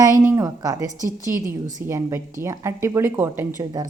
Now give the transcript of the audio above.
Lining വെക്കാതെ stitch ചെയ്ത് use ചെയ്യാൻ പറ്റിയ അടിപൊളി കോട്ടൺ ചുരിദാർ.